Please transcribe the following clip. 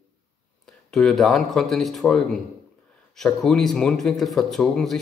Duryodhan konnte nicht folgen. Shakunis Mundwinkel verzogen sich